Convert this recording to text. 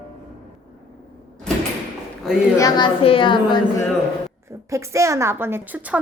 아, 예, 안녕하세요, 아버님. 그 백세현 아버님 추천.